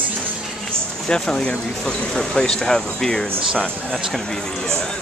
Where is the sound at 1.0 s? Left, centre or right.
Centre.